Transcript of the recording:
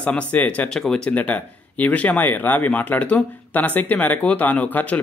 సమస్యే చర్చకు వచ్చిందట. ఈ విషయమై రావి మాట్లాడుతూ తన శక్తి మేరకు తాను ఖర్చులు